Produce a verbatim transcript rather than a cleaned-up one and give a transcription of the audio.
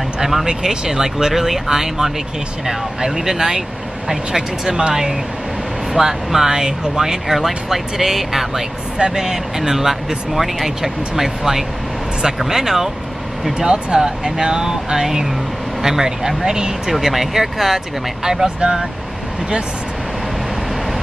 I'm on vacation. Like literally, I'm on vacation now. I leave tonight. I checked into my flat, my Hawaiian airline flight today at like seven, and then this morning I checked into my flight to Sacramento through Delta, and now I'm I'm ready. I'm ready to go get my hair cut, to get my eyebrows done, to just